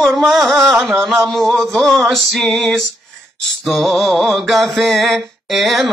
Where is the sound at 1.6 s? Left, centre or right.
Right.